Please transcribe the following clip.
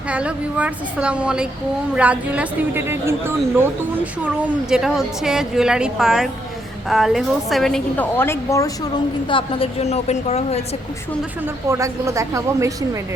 Hello viewers, আসসালামু আলাইকুম। রাজ jewellers লিমিটেডের কিন্তু নতুন শোরুম, যেটা হচ্ছে jewellery park level 7-এ কিন্তু অনেক বড় শোরুম কিন্তু আপনাদের জন্য ওপেন করা হয়েছে। খুব সুন্দর সুন্দর প্রোডাক্টগুলো দেখাবো মেশিন মেডের।